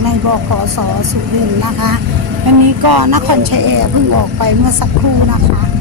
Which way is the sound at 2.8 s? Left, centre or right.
Right.